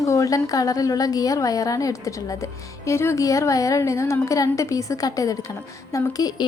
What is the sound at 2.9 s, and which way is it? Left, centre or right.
A woman's voice, left.